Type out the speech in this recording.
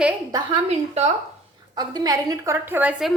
हे 10 मिनटं अगदी मॅरिनेट करत ठेवायचे.